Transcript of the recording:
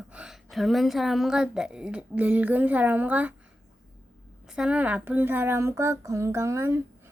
젊은 사람과 늙은 사람과 아픈 사람과 건강한.